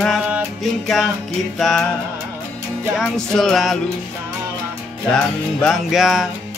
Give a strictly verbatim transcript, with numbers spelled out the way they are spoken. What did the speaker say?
Tingkah kita yang selalu salah dan bangga.